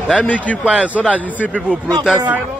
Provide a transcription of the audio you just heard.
Let me keep quiet so that you see people protesting.